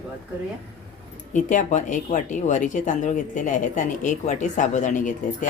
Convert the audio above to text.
सुरुवात करूया. इथे आपण एक वाटी वरीचे तांदूळ घेतलेले आहेत आणि एक वाटी साबुदाणे घेतले. ते.